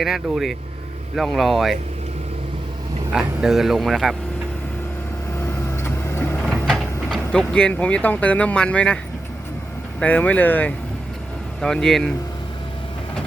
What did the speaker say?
นะดูดิ ร่องรอย อ่ะเดินลงมาแล้วครับ ทุกเย็นผมจะต้องเติมน้ำมันไว้นะ เติมไว้เลย ตอนเย็น